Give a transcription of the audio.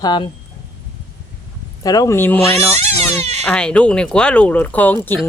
ถาม ถ้าเรามีมวยเนาะ มนให้ลูกนี่กว่าลูกรถของกิน